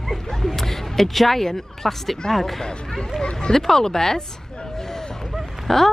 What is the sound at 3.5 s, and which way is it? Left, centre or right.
Speech, centre.